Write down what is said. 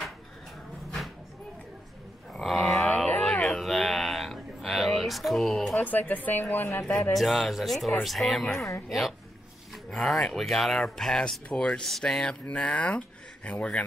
Oh, look at that. That looks cool. Looks like the same one that is. It does. That's Thor's hammer. Yep. All right, we got our passport stamp now, and we're going to